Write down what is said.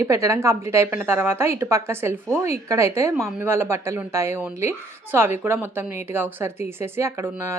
పెట్టడం కంప్లీట్ అయిపోయిన తర్వాత ఇటుపక్క సెల్ఫ్, ఇక్కడైతే మా మమ్మీ వాళ్ళ బట్టలు ఉంటాయి ఓన్లీ. సో అవి కూడా మొత్తం నీట్గా ఒకసారి తీసేసి అక్కడ ఉన్న.